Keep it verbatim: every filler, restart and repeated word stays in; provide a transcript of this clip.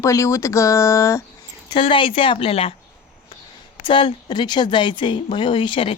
पली उठ ग, चल जायचंय आपल्याला, चल रिक्षात जायचंय. भयो इशारे.